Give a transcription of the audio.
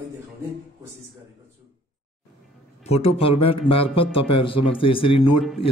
देखाउने कोसिस गरेको छु। फोटो फर्मेट मार्फत तपाईहरु समक्ष यसरी नोट।